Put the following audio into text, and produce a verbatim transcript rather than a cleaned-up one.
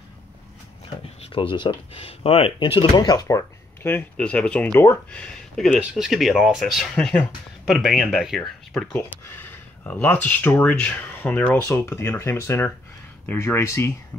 Okay, let's close this up. All right, into the bunkhouse part. Okay, it does have its own door. Look at this. This could be an office. You know, put a band back here. It's pretty cool. Uh, lots of storage on there also. Put the entertainment center. There's your A C.